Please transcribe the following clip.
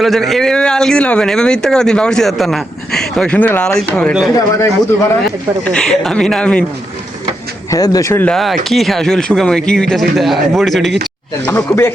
এভাবে আলগি দিলে হবে না, এভাবে ইত্যা করে দিন বাবুর্চি যাত্রা না, তোমাকে সুন্দর লালা দিতে হবে এটা। আমিন আমিন। হ্যাঁ, শরীরটা কি খায়, শরীর শুকামে কি হইতাছে, বডি সডি কি। আমরা খুবই।